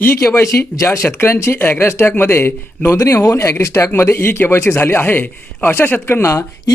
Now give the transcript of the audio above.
eKYC. ज्या शेतकऱ्यांची ॲग्रीस्टॅकमध्ये नोंदणी होऊन ॲग्रीस्टॅकमध्ये eKYC झाली आहे, अशा शेतकऱ्यांना.